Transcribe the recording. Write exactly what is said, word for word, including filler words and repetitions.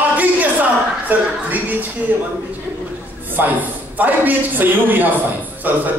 Parking के साथ sir three B H K या one B H K? Five. Five B H K. For you, we have five. Sir sir.